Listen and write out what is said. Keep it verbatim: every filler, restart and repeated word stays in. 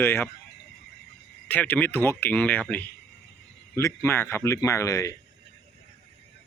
เลยครับ แทบจะมิดหัวเก๋งเลยครับนี่ ลึกมากครับ ลึกมากเลย